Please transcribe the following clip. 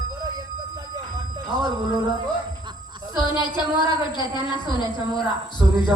कावर बोलवलं? सोन्याच्या मोरा भेटल्या त्यांना, सोन्याच्या मोरा. सोनीच्या.